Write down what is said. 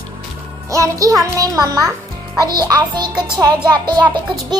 यानी कि हमने मम्मा। और ये ऐसे ही कुछ है जहाँ पे यहाँ पे कुछ भी।